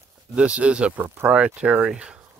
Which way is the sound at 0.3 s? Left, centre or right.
Right.